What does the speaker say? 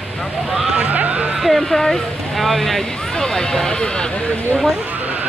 What's that? Spam fries. Oh yeah, you still like those. What?